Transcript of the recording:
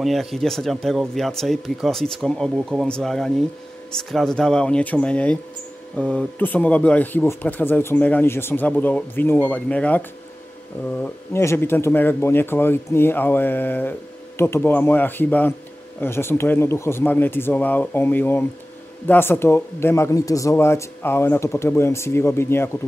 Nejakých 10 A viacej pri klasickom oblúkovom zváraní. Skrat dáva o niečo menej. Tu som urobil aj chybu v predchádzajúcom meraní, že som zabudol vynulovať merák. Nie, že by tento merák bol nekvalitný, ale toto bola moja chyba, že som to jednoducho zmagnetizoval omylom. Dá sa to demagnetizovať, ale na to potrebujem si vyrobiť nejakú tú